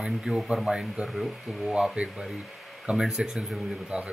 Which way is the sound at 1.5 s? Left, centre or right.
Centre.